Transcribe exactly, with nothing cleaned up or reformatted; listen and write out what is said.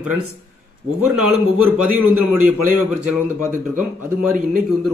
Friends, ஒவ்வொரு நாளும் ஒவ்வொரு பதிவில் வந்து நம்மளுடைய பழைய பேப்பர் சேனல் வந்து பார்த்துட்டு இருக்கோம். அது மாதிரி இன்னைக்கு வந்து.